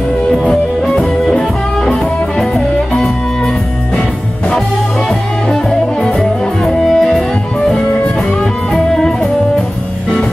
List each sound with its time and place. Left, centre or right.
1.2 s music: centre
5.5 s music: centre